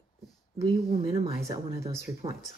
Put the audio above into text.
We will minimize at one of those 3 points.